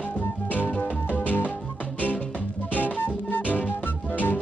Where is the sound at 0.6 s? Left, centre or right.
Left.